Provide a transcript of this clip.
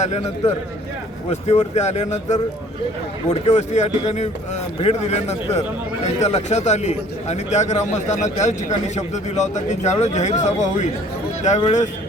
आल्यानंतर, वस्तीवरती आल्यानंतर, घोडके वस्ती या ठिकाणी भेट दिल्यानंतर त्यांच्या लक्षात आली आणि त्या ग्रामस्थांना त्याच ठिकाणी शब्द दिला होता की ज्यावेळेस जाहीर सभा होईल त्यावेळेस.